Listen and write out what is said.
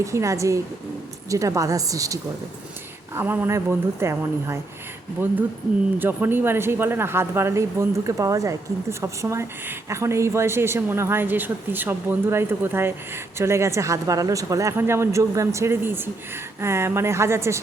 দেখি না যে যেটা বাধার সৃষ্টি করবে। আমার মনে হয় বন্ধুত্ব এমনই হয়। বন্ধু যখনই মানে সেই বলে না, হাত বাড়ালেই বন্ধুকে পাওয়া যায়, কিন্তু সবসময় এখন এই বয়সে এসে মনে হয় যে সত্যি সব বন্ধুরাই তো কোথায় চলে গেছে, হাত বাড়ালেও সকলে। এখন যেমন যোগব্যায়াম ছেড়ে দিয়েছি, মানে হাজার চেষ্টা।